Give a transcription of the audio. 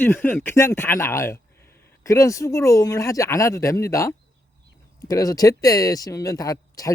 그냥 다 나와요. 그런 수고로움을 하지 않아도 됩니다. 그래서 제때 심으면 다 잘.